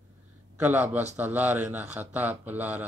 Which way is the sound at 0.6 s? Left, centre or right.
Centre.